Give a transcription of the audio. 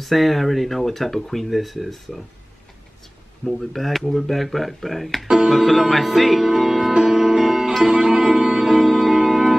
Saying I already know what type of queen this is, so let's move it back, back, back. Buckle up my seat.